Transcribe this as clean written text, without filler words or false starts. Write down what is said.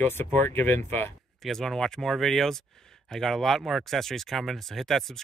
Go support Gvinnfa. If you guys want to watch more videos, I got a lot more accessories coming, so hit that subscribe.